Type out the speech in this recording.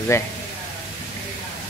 Rẻ.